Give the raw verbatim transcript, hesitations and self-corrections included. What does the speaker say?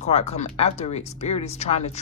Card come after it. Spirit is trying to